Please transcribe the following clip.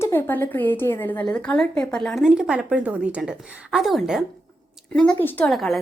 പേപ്പറിൽ ക്രിയേറ്റ് ചെയ്യുന്നതിൽ നല്ലത് കളേർഡ് പേപ്പറിലാണെന്ന് എനിക്ക് പലപ്പോഴും തോന്നിയിട്ടുണ്ട്. അതുകൊണ്ട് നിങ്ങൾക്ക് ഇഷ്ടമുള്ള കളേഴ്സ്.